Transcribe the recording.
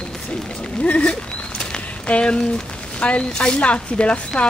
Come si dice. Ai lati della strada.